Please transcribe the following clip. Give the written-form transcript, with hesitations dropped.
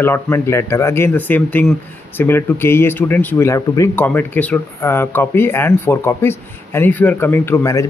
Allotment letter. Again, the same thing, similar to KEA students, you will have to bring COMEDK copy and 4 copies. And if you are coming through management